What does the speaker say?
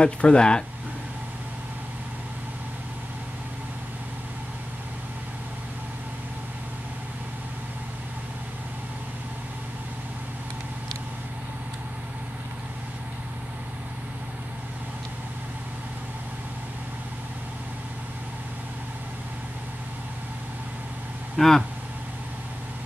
Much for that. Ah.